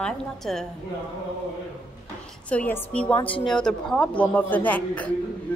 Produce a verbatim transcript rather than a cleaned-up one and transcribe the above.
I'm not a... So yes, we want to know the problem of the neck.